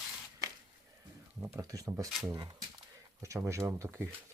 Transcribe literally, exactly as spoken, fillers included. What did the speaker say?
Воно практично без пилу. Хоча ми живемо в такій.